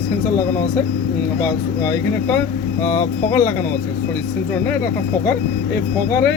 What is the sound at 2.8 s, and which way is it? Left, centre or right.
Speech, centre.